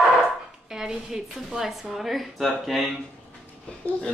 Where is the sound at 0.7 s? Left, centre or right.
Centre.